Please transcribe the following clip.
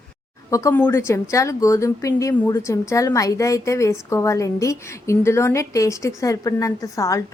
ఒక 3 చెంచాలు గోధుమ పిండి, 3 చెంచాలు మైదా అయితే వేసుకోవాలండి. ఇందులోనే టేస్ట్కి సరిపడినంత సాల్ట్.